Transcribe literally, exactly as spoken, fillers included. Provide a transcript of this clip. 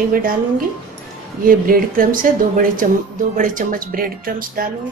हुए डालूंगी। ये ब्रेड क्रम्स है, दो बड़े चम दो बड़े चम्मच ब्रेड क्रम्स डालूंगी।